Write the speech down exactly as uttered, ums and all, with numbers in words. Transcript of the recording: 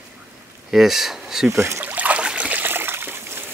Yes, super.